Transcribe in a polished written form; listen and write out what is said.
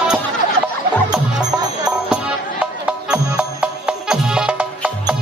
(no speech)